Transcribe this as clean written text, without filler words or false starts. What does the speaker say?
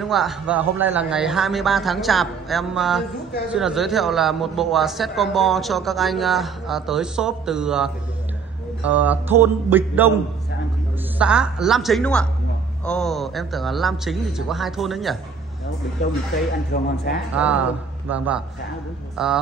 Đúng không ạ? Và hôm nay là ngày 23 tháng Chạp. Em xin là giới thiệu là một bộ set combo cho các anh tới shop từ thôn Bịch Đông, xã Lam Chính đúng không ạ? Ồ, em tưởng là Lam Chính thì chỉ có hai thôn đấy nhỉ? Bịch Đông, Bịch Tây, An Thường, Hoàng Xá. À, vâng vâng.